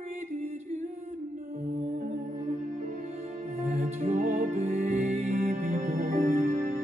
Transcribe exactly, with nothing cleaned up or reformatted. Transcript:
Did you know that your baby boy?